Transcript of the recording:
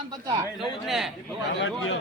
50. 14 ને.